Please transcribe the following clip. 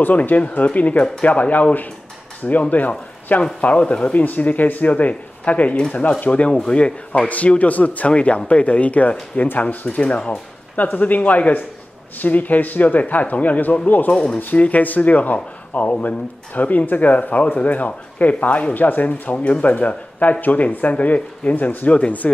说你今天合并一个标靶药物使用对吼，像法洛德合并 CDK46对，它可以延长到9.5个月，哦，几乎就是乘以2倍的一个延长时间了吼。那这是另外一个 CDK46对，它也同样就是说，如果说我们 CDK46哈，哦，我们合并这个法洛德对吼，可以把有效时间从原本的大概9.3个月延长16.4个。